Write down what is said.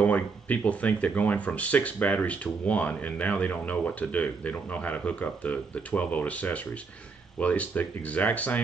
People think they're going from 6 batteries to 1, and now they don't know what to do. They don't know how to hook up the 12-volt accessories. Well, it's the exact same.